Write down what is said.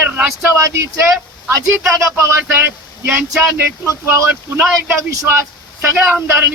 राष्ट्रवादीचे अजितदादा पवार साहेब यांच्या नेतृत्वावर पुन्हा एकदा विश्वास सगळ्या आमदारांनी.